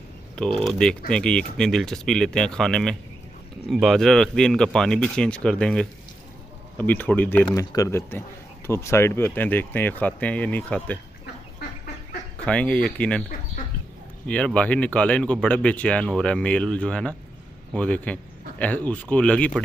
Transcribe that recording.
तो देखते हैं कि ये कितनी दिलचस्पी लेते हैं खाने में। बाजरा रख दिया, इनका पानी भी चेंज कर देंगे, अभी थोड़ी देर में कर देते हैं। तो अब साइड पे होते हैं, देखते हैं ये खाते हैं या नहीं खाते। खाएंगे यकीनन। यार बाहर निकाला इनको, बड़ा बेचैन हो रहा है। मेल जो है ना वो देखें, उसको लगी पड़ी।